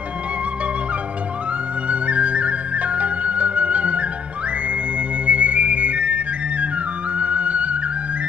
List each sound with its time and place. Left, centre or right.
1.9 s flute: right
5.2 s music: right